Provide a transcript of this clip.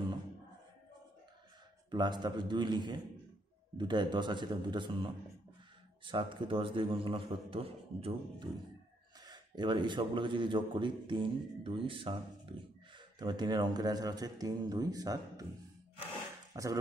Plus তারপরে 2 লিখে দুটায় 10 আছে, তবে দুটা শূন্য, 7কে 10 দিয়ে গুণ করলাম 70 যোগ 2। এবার এই সবগুলোকে যদি যোগ করি 3 2 7 2, তবে তিনের অঙ্কের অ্যান্সার হচ্ছে 3 2 7 2। আশা করি।